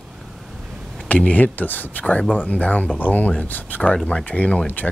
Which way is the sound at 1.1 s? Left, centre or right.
Left.